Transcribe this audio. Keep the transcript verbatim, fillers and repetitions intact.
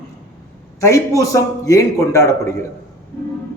தைப்பூசம் ஏன் கொண்டாடப்படுகிறது?